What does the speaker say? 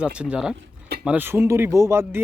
যাচ্ছেন যারা, মানে সুন্দরী বউ বাদ দিয়ে।